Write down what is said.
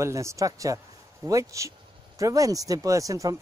Wellness structure, which prevents the person from